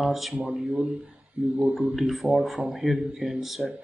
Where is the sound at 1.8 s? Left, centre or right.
Centre.